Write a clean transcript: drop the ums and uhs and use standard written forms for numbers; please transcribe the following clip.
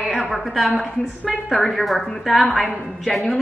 I have worked with them. I think this is my third year working with them. I'm genuinely